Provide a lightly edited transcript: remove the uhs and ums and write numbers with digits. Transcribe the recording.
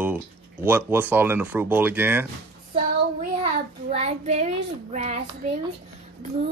What's all in the fruit bowl again? So we have blackberries, raspberries,